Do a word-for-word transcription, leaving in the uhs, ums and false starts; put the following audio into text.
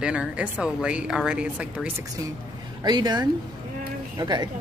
Dinner. It's so late already. It's like three sixteen. Are you done? Yeah. Okay.